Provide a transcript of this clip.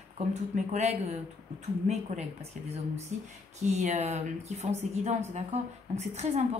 Comme toutes mes collègues, tous mes collègues, parce qu'il y a des hommes aussi, qui font ces guidances, d'accord? Donc c'est très important.